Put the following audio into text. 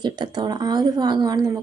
കിട്ടത്തുള്ളൂ. ആ ഒരു ഭാഗമാണ് നമുക്ക്.